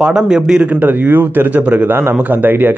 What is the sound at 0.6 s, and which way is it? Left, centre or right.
A man's voice, right.